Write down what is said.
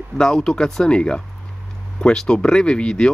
Da Autocazzaniga. Questo breve video